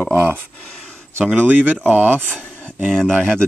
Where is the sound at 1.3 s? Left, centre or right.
Right.